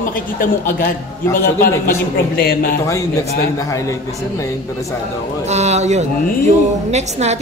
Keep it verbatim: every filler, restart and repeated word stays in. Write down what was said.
Makikita mo agad yung mga parang maging Actually, may gusto problema. Ito nga yung next Diba? Na na highlight ni sir na interesado ako eh. Ah, yun. Mm. Yung next natin.